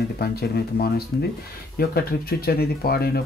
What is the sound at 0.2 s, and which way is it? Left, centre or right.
Speech, left.